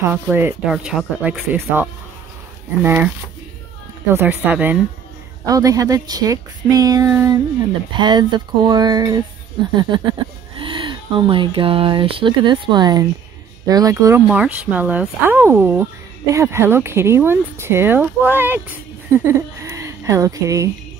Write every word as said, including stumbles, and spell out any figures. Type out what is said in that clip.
Chocolate, dark chocolate, like sea salt in there. Those are seven. Oh, they had the Chicks Man and the Pez, of course. Oh my gosh, look at this one. They're like little marshmallows. Oh, they have Hello Kitty ones too. What? Hello Kitty.